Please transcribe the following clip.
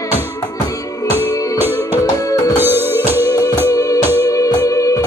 (no speech)